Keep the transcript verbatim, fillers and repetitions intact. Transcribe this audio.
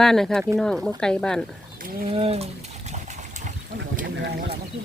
บ้านนะคะพี่น้องบ่ไกลบ้าน